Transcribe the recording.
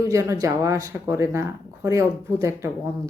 যেন যাওয়া আসা করে না, ঘরে অদ্ভুত একটা গন্ধ।